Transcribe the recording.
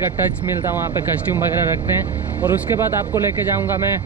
का टच मिलता है, वहाँ पे कॉस्ट्यूम वगैरह रखते हैं। और उसके बाद आपको लेके जाऊँगा मैं।